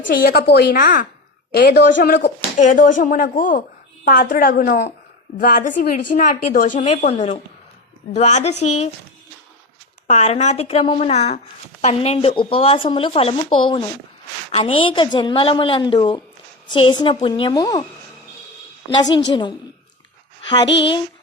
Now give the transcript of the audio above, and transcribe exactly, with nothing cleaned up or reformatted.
చెయ్యకపోయినా ఏ దోషమునకు ఏ దోషమునకు పాత్రుడగునో ద్వాదశి విడిచిన అట్టి దోషమే పొందును. ద్వాదశి పారణాతిక్రమమున పన్నెండు ఉపవాసములు ఫలము పోవును. అనేక జన్మలములందు చేసిన పుణ్యము నశించును. హరి.